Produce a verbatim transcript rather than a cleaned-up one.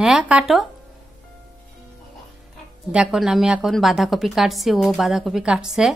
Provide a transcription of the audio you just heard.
হ্যাঁ কাটো। দেখুন আমি এখন বাঁধাকপি কাটছি, ও বাঁধাকপি কাটছে।